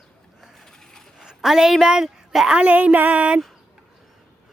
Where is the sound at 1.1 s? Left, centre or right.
Centre.